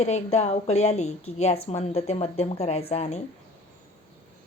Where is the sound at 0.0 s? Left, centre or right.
Left.